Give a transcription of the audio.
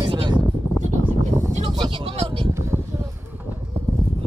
Celup sikit. Celup sikit, Bang Daud.